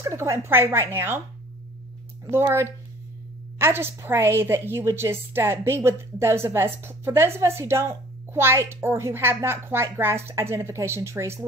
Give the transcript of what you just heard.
Going to go ahead and pray right now. Lord, I just pray that you would just be with those of us, for those of us who don't quite or who have not quite grasped identification truths.